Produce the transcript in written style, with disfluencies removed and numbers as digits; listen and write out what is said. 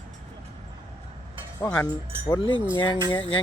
เพราะหันฝนลิ่งแยงแยงแยง